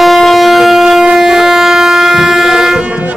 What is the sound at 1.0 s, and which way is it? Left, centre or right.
Train, centre.